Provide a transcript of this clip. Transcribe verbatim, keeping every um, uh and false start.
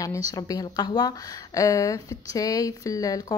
يعني نشرب به القهوة، آه، في التاي، في.